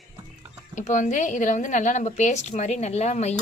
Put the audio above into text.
இப்போ வந்து இதில் வந்து நல்லா நம்ம பேஸ்ட் மாதிரி நல்லா மைய.